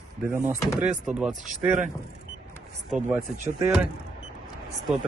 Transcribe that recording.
93, 124, 124, 103.